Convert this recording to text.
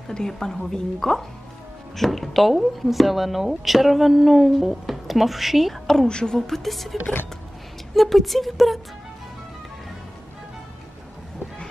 Tady je pan Hovínko. Žlutou, zelenou, červenou, tmavší a růžovou. Pojďte si vybrat. No pojď si vybrat.